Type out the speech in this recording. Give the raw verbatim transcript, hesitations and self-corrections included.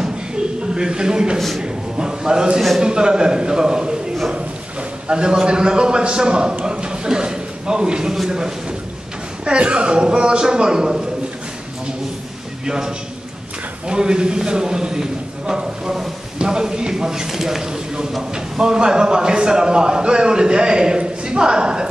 Perché l'unica che ho. Ma Rosina è tutta la mia vita, papà. Andiamo a bere una coppa di champagne. Ma voi non dovete partire. Eh, tra poco, c'è ancora un po' di tempo. Ma mo questi viaggi. Ma voi avete tutte le comodità in casa, guarda, guarda. Ma perché fate questi viaggi così lontano? Ma ormai papà, che sarà mai? Due ore di aereo, si parte.